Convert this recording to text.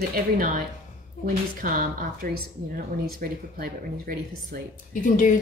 Every night when he's calm, after he's, you know, not when he's ready for play, but when he's ready for sleep. You can do